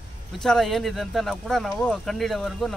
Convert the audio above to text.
ವಿಚಾರ ಏನಿದೆ ಅಂತ ನಾವು ಕಂಡುಹಿಡಿಯೋವರೆಗೂ.